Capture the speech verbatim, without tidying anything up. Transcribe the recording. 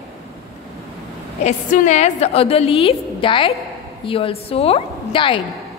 As soon as the other leaf died, he also died.